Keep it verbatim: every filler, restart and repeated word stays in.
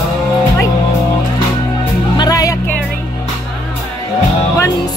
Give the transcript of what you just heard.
Ay! Mariah Carey. One.